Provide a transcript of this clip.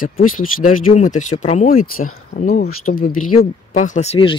Пусть лучше дождем это все промоется, но чтобы белье пахло свежестью.